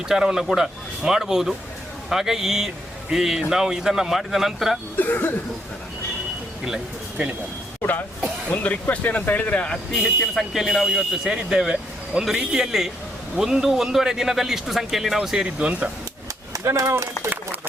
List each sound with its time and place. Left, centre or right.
0.1 s speech: centre
4.9 s speech: left
7.8 s speech: left
10.3 s speech: centre
15.4 s speech: right
16.5 s speech: right